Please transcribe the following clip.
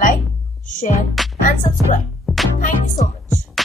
Like, share and subscribe. Thank you so much.